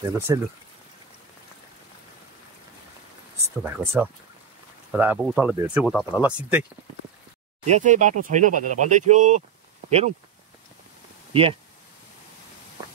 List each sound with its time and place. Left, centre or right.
0.3 s speech: centre
3.6 s speech: centre
7.6 s speech: right